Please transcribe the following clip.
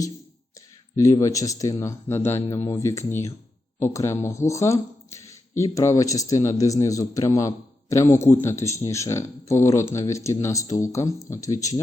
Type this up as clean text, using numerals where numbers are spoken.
Ліва частина на даному вікні окремо глуха, і права частина, де знизу прямокутна, точніше, поворотна відкидна стулка. От відчиняється.